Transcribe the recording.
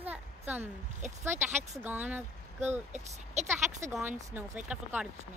It's like a hexagon. It's a hexagon snowflake. I forgot its name.